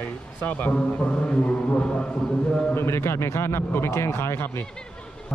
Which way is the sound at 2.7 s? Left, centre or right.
Left.